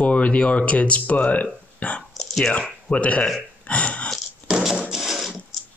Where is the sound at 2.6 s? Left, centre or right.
Left.